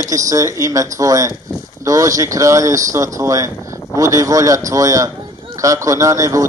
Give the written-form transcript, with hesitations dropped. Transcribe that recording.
Sveti se ime Tvoje, dođi kraljevstvo Tvoje, budi volja Tvoja, kako na nebu,